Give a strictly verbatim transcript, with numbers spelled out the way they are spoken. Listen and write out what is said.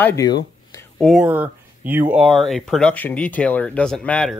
I do, or you are a production detailer, it doesn't matter.